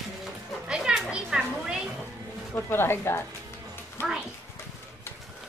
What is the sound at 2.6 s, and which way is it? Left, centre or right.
Speech, left.